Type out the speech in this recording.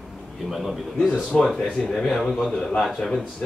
It might not be the This is a small intestine. I haven't gone to the large. I haven't.